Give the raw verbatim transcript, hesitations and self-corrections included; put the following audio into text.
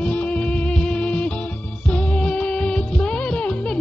ስትመረምር።